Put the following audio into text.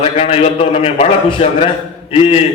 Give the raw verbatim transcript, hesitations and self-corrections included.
ಆದ ಕಾರಣ ಇವತ್ತು ನಮಗೆ ಬಹಳ ಖುಷಿ ಅಂದ್ರೆ ಈ.